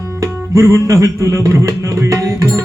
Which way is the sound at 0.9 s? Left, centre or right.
Right.